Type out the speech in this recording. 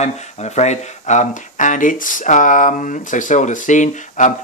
I'm afraid. And it's so sold as seen.